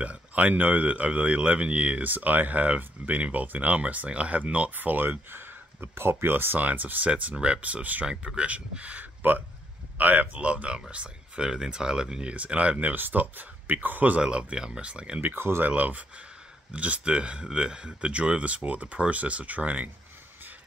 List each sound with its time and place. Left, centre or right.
0.0 s speech: right
4.7 s speech: right
7.1 s speech: right
7.3 s speech: right
7.6 s speech: right
9.2 s speech: right
9.9 s speech: right
10.4 s speech: right
12.4 s speech: right
12.7 s speech: right
14.2 s speech: centre
15.3 s speech: right
15.6 s speech: right